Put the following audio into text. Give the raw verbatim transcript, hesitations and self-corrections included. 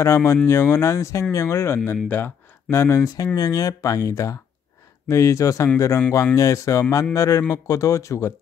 사람은 영원한 생명을 얻는다. 나는 생명의 빵이다. 너희 조상들은 광야에서 만나를 먹고도 죽었다.